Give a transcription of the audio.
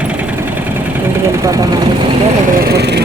ఇంటికి వెళ్ళిపోదాం అనేసి అయితే రెడీ అయిపోతున్నాం.